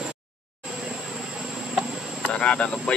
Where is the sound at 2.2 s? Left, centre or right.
Left.